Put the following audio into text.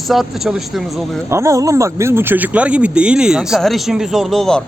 Saatte çalıştığımız oluyor. Ama oğlum bak, biz bu çocuklar gibi değiliz. Kanka, her işin bir zorluğu var.